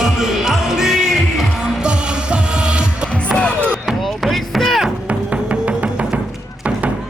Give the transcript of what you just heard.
아울리.